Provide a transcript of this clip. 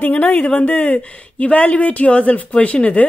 பார்த்தீங்கன்னா இது வந்து evaluate your self question இது.